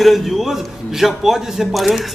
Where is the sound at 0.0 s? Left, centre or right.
Centre.